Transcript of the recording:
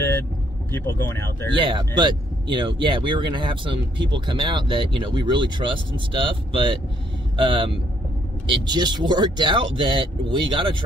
People going out there. Yeah, but, you know, yeah, we were going to have some people come out that, you know, we really trust and stuff, but it just worked out that we got a